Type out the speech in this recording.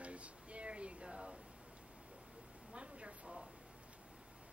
There you go. Wonderful.